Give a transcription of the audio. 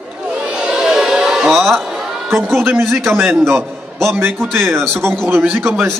Ah, concours de musique à Mende. Bon, mais écoutez, ce concours de musique, on va essayer.